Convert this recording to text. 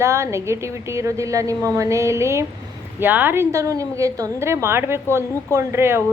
Negativity ಇರೋದಿಲ್ಲ ನಿಮ್ಮ ಮನೆಯಲ್ಲಿ. ಯಾರಿಂದನೂ ನಿಮಗೆ ತೊಂದರೆ ಮಾಡಬೇಕು ಅಂದ್ಕೊಂಡ್ರೆ ಅವರು.